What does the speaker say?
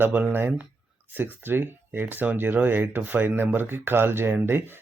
9963870825 నెంబర్కి కాల్ చేయండి.